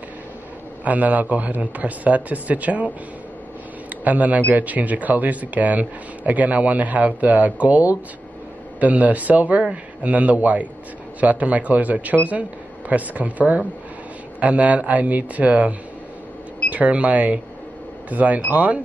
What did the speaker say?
And then I'll go ahead and press that to stitch out. And then I'm going to change the colors again. Again, I want to have the gold, then the silver, and then the white. So after my colors are chosen, press confirm. And then I need to turn my design on.